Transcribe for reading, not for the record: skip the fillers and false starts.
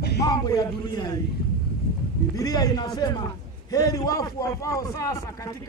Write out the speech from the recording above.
Mambo ya dunia hii. Biblia inasema heri wafu wafao sasa katika